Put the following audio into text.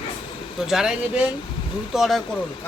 তো যারাই নেবেন দ্রুত অর্ডার করুন।